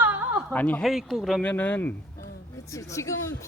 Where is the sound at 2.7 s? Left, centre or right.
Left.